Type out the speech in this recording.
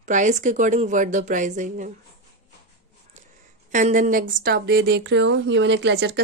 Price के according worth the price है ये। And then next आप ये देख रहे हो, ये मैंने क्लेचर का